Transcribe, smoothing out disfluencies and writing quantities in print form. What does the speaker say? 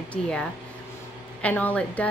Idea, and all it does